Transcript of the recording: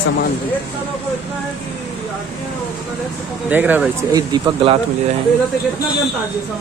सामान देख रहे हैं भाई, एक दीपक ग्लास में ले रहे हैं।